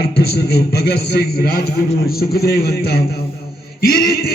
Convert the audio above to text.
ಅರ್ಪಿಸಿದ್ರು. ಭಗತ್ ಸಿಂಗ್, ರಾಜ್ಗುರು, ಸುಖದೇವ್ ಅಂತ ಈ ರೀತಿ.